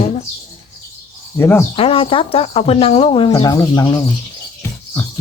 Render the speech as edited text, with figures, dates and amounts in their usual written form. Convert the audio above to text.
เดี๋ยวนะ ไอ้ลาจับจับเอาเพิ่นนั่งลงไหม นั่งลงนั่งลงอ่ะ